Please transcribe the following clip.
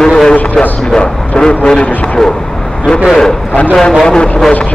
지옥에 가고 싶지 않습니다. 저를 구원해 주십시오. 이렇게 간절한 마음으로 기도하십시오.